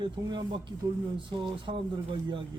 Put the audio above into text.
동네 한 바퀴 돌면서 사람들과 이야기.